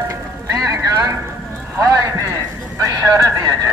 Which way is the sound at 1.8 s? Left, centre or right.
Right.